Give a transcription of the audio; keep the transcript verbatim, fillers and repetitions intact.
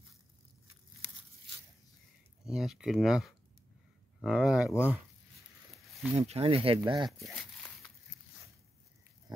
Yeah, that's good enough. All right, well, I'm trying to head back.